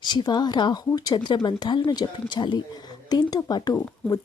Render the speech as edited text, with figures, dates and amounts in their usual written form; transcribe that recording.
శివ, రాహు, చంద్ర మంత్రాలను జపించాలి. దీంతో పాటు.